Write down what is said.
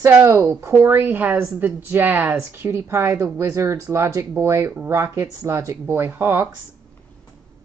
So Corey has the Jazz, Cutie Pie the Wizards, Logic Boy Rockets, Logic Boy Hawks.